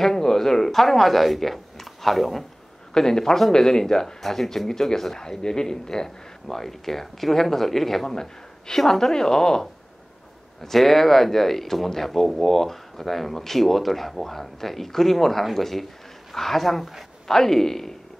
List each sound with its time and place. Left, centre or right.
0.0 s speech: centre
2.9 s speech: centre
8.1 s speech: centre
10.6 s speech: centre